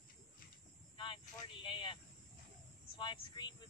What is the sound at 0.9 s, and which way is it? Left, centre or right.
Speech, centre.